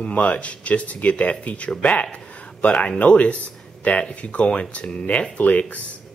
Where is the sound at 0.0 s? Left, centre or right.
Left.